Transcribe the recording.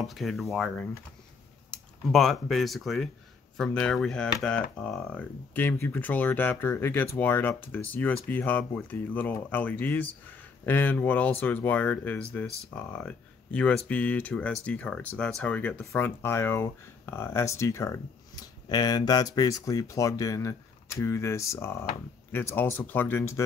Complicated wiring. But basically, from there we have that GameCube controller adapter. It gets wired up to this USB hub with the little LEDs. And what also is wired is this USB to SD card. So that's how we get the front IO SD card. And that's basically plugged in to this, it's also plugged into